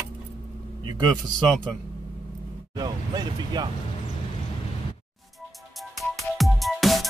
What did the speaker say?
You good for something. Yo, later for y'all.